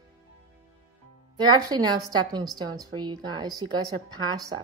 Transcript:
They're actually now stepping stones for you guys. You guys are past that